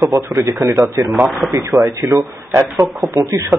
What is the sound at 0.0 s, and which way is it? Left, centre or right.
A man's voice, right.